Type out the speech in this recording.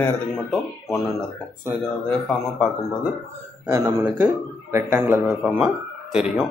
நேரத்துக்கு மட்டும் ஒன்றுன்னு இருக்கும். ஸோ இதை வேவ்ஃபார்மாக பார்க்கும்போது நம்மளுக்கு ரெக்டாங்குலர் வேவ்ஃபார்மாக தெரியும்.